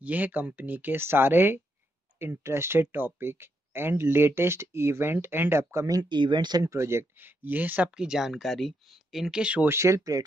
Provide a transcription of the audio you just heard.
यह कंपनी के सारे interested topic and latest event and upcoming events and project, यह सब की जानकारी इनके सोशल।